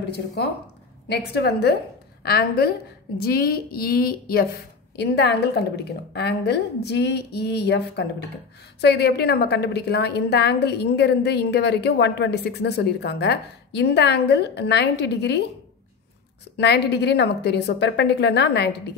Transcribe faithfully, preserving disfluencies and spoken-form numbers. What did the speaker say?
கண்டுபிடிச்சிருக்கோம். நெக்ஸ்ட் வந்து angle GEF, இந்த ஆங்கிள் கண்டுபிடிக்கணும். ஆங்கிள் ஜிஇஎஃப் கண்டுபிடிக்கணும். ஸோ இது எப்படி நம்ம கண்டுபிடிக்கலாம்? இந்த ஆங்கிள் இங்கேருந்து இங்கே வரைக்கும் ஒன் டுவெண்ட்டி சிக்ஸ்னு சொல்லியிருக்காங்க. இந்த angle ninety degree ninety degree நமக்கு தெரியும். So பெர்பெண்டிகுலர்னா ninety degree.